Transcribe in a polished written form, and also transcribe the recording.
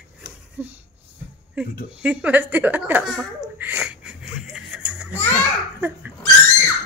Duduk. Mas Dewa gak mau.